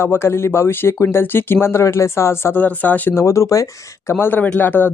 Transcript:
आवक आलेली 2201 क्विंटलची. किमान दर भेटले 7690 रुपये, कमाल दर भेटले 8,000.